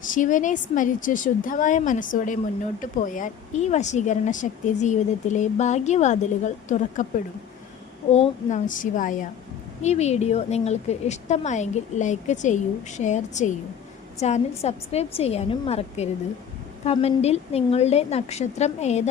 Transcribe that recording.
ശിവനെ സ്മരിച്ച് ശുദ്ധമായ മനസ്സോടെ മുന്നോട്ട് പോയാൽ ഈ വശീകരണ ശക്തി ജീവിതത്തിലെ ഭാഗ്യവാതിലുകൾ തുറക്കപ്പെടും. ഓം നമഃ ശിവായ. ഈ വീഡിയോ നിങ്ങൾക്ക് ഇഷ്ടമായെങ്കിൽ ലൈക്ക് ചെയ്യൂ, ഷെയർ ചെയ്യൂ. ചാനൽ സബ്സ്ക്രൈബ് ചെയ്യാനും മറക്കരുത്. കമൻറ്റിൽ നിങ്ങളുടെ നക്ഷത്രം ഏതാണ്?